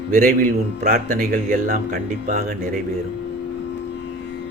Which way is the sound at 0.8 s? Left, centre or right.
Right.